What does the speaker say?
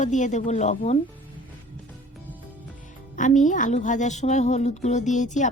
দিয়ে দেব লবণ। আমি আলু ভাজার সময় হলুদ গুঁড়ো দিয়েছি,